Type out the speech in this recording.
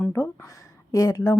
ಎಲ್ಲ.